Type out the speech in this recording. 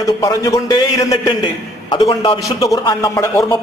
അത് പറഞ്ഞുകൊണ്ടേയിരുന്നിട്ടുണ്ട്. അതുകൊണ്ട് ആ വിശുദ്ധ ഖുർആൻ നമ്മളെ ഓർമ്മ.